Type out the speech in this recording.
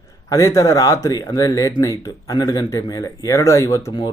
ಅದೇ ಥರ ರಾತ್ರಿ ಅಂದರೆ ಲೇಟ್ ನೈಟ್ 12 ಗಂಟೆ ಮೇಲೆ 2:53.